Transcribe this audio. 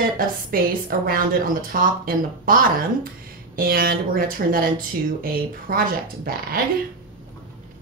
Of space around it on the top and the bottom, and we're going to turn that into a project bag.